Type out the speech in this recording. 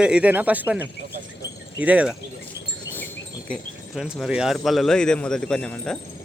ఇదేనా ఫస్ట్ పందెం? ఇదే కదా. ఓకే ఫ్రెండ్స్, మరి 6 పళ్ళలో ఇదే మొదటి పందెం అంట.